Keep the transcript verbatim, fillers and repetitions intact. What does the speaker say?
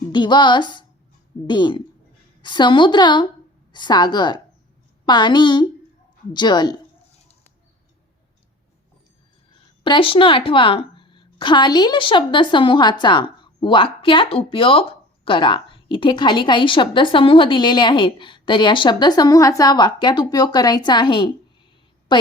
दिवस, दिन. समुद्र, सागर. पाणी, जल. प्रश्न आठवा, खालील शब्दसमूहाचा वाक्यात उपयोग करा. इथे खाली काही शब्दसमूह दिलेले आहेत, तर या शब्दसमूहाचा वाक्यात उपयोग करायचा आहे.